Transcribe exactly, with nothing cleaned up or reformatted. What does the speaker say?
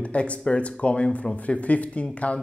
Experts coming from fifteen countries.